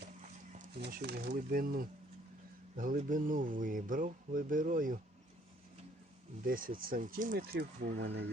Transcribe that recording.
Значить, глибину вибрав, вибираю 10 сантиметрів, бо в мене є.